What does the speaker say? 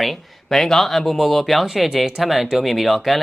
မန်ကအမ်ဘူမိုကိုပြောင်းရွှေ့ကြေးထပ်မံတိုးမြှင့်ပြီးတော့ကမ်း